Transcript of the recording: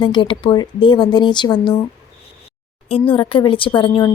കേട്ടപ്പോൾ ദേ വന്ദനേച്ചി വന്നു എന്നുറക്കെ വിളിച്ചു പറഞ്ഞുകൊണ്ട്.